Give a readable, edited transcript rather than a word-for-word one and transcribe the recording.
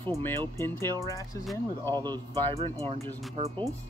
Full male pintail wrasses in with all those vibrant oranges and purples.